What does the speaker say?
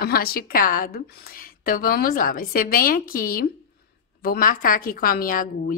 machucado. Então, vamos lá, vai ser bem aqui. Vou marcar aqui com a minha agulha.